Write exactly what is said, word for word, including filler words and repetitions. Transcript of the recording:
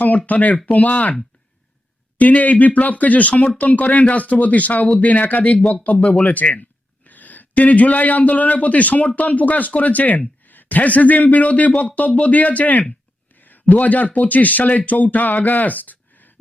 সমর্থনের প্রমাণ। তিনি এই বিপ্লবকে যে সমর্থন করেন, রাষ্ট্রপতি শাহাবুদ্দিন একাধিক বক্তব্যে বলেছেন। তিনি জুলাই আন্দোলনের প্রতি সমর্থন প্রকাশ করেছেন, ফ্যাসিজম বিরোধী বক্তব্য দিয়েছেন। দু হাজার পঁচিশ সালের চৌঠা আগস্ট।